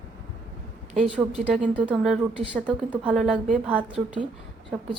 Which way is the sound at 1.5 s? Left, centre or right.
Centre.